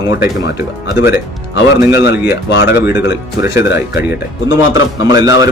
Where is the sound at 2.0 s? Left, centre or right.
Left.